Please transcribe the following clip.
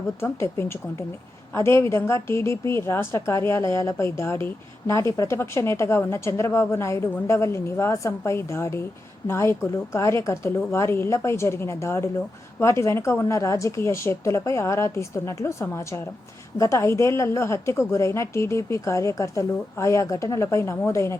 ప్రభుత్వం తెప్పించుకుంటుంది. అదేవిధంగా టీడీపీ రాష్ట్ర కార్యాలయాలపై దాడి, నాటి ప్రతిపక్ష నేతగా ఉన్న చంద్రబాబు నాయుడు ఉండవల్లి నివాసంపై దాడి, నాయకులు, కార్యకర్తలు వారి ఇళ్లపై జరిగిన దాడులు, వాటి వెనుక ఉన్న రాజకీయ శక్తులపై ఆరా తీస్తున్నట్లు సమాచారం. గత 5 ఏళ్లలో హత్యకు గురైన టీడీపీ కార్యకర్తలు, ఆయా ఘటనలపై నమోదైన